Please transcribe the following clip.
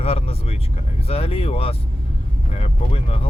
Гарна звичка. І взагалі у вас повинна.